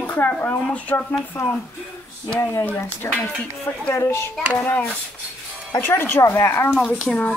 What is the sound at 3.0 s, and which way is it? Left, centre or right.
A child's voice, left.